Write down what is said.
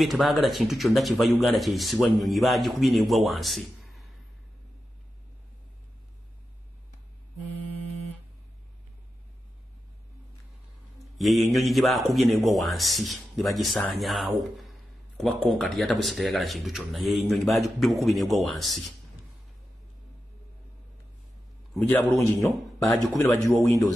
Tebaagala kintu kyonna kiva Uganda kyeyisibwa nnyonyi, baagikubye n'egwa wansi. Yeyo ennyonyi gye baakubye n'egwa wansi ne bagisaanyaawo, kuba konkati yatabuse, teyagala kintu kyonna. Yeyo ennyonyi baagikubye bukubi n'egwa wansi. Mugira bulungi nnyo, baagikubye ne bagiwa windows.